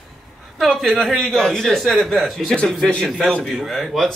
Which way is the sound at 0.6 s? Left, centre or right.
Centre.